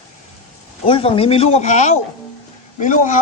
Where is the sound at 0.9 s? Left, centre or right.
Centre.